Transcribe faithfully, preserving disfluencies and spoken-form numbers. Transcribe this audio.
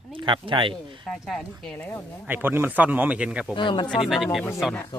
ครับใช่ ใช่ใช่อันนี้แก่แล้วเนี่ย ไอ้ผลนี่มันซ่อนมองไม่เห็นครับผม เออมันซ่อน อันนี้น่าจะแก่มันซ่อน